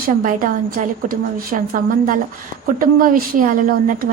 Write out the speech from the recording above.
బయట ఉంచాలి. కుటుంబ విషయం, సంబంధాలు, కుటుంబ విషయాలలో ఉన్నటువంటి.